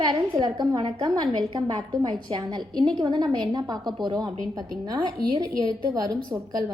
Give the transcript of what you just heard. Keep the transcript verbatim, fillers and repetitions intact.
Parents எல்லாருக்கும் வணக்கம் and welcome back to my channel. இன்றைக்கி வந்து நம்ம என்ன பார்க்க போகிறோம் அப்படின்னு பார்த்தீங்கன்னா, இர் எழுத்து வரும் சொற்கள்.